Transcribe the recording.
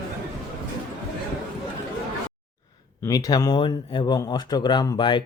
মিঠামইন এবং অষ্টগ্রাম বাইক।